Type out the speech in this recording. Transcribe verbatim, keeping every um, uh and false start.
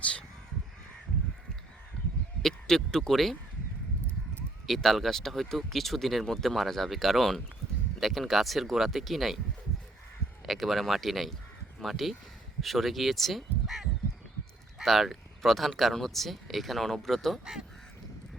একটু একটু করে এই তাল গাছটা হয়তো কিছু দিনের মধ্যে মারা যাবে, কারণ দেখেন গাছের গোড়াতে কি নাই, একেবারে মাটি নাই, মাটি সরে গিয়েছে। তার প্রধান কারণ হচ্ছে এখানে অনবরত।